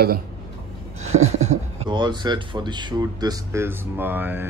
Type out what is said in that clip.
So all set for the shoot. This is my